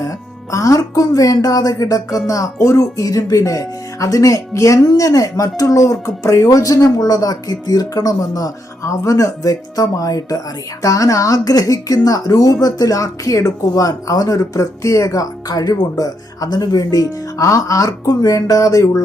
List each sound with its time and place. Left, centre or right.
0.5 s speech: left